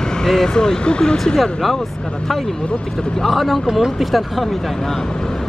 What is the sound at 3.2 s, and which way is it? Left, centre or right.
Speech, centre.